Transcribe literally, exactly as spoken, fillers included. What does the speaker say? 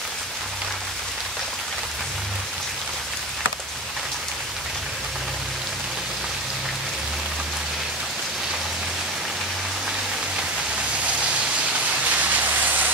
(no speech)